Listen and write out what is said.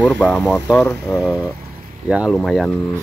Bawa motor ya lumayan.